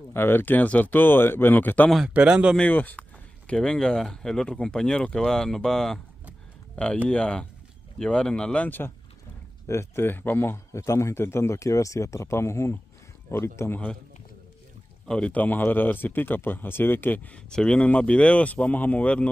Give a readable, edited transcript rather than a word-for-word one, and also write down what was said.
A ver quién es el suertudo. En lo que estamos esperando, amigos, que venga el otro compañero que nos va ahí a llevar en la lancha. Estamos intentando aquí a ver si atrapamos uno. Ahorita vamos a ver. Ahorita vamos a ver si pica, pues. Así de que se vienen más videos. Vamos a movernos.